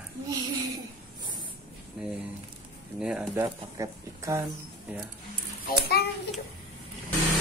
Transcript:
Nih, ini ada paket ikan ya. Ikan gitu.